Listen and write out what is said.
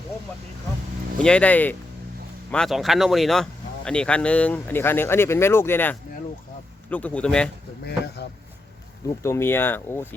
ผมสวัสดีครับ คุณยายได้มาสองคันเนาะวันนี้เนาะอันนี้คันหนึ่งอันนี้คันหนึ่งอันนี้เป็นแม่ลูกเลยเนี่ย แม่ลูกครับ ลูกตัวผู้ตัวแม่ ตัวแม่ครับ ลูกตัวเมียโอ้สี